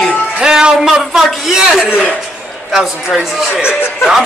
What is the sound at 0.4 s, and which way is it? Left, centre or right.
Music, centre.